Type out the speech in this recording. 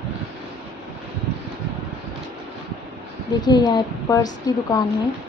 देखिए यह पर्स की दुकान है।